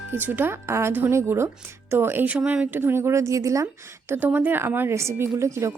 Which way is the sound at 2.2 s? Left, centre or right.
Right.